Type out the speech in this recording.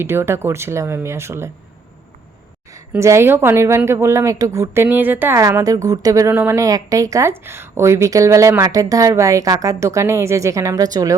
ভিডিওটা করছিলাম আমি আসলে। যাই হোক, অনির্বাণকে বললাম একটু ঘুরতে নিয়ে যেতে। আর আমাদের ঘুরতে বেরোনো মানে একটাই কাজ, ওই বিকেলবেলায় মাঠের ধার বা এই কাকার দোকানে, এই যে যেখানে আমরা চলেও।